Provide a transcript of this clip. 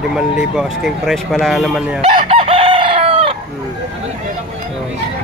5,000 asking price pala naman yan. Oh.